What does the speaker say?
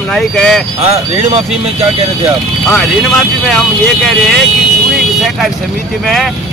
नाइक है। हाँ, ऋण माफी में क्या कह रहे थे आप? हाँ, ऋण माफी में हम ये कह रहे हैं कि चूड़ी सहकारी समिति में।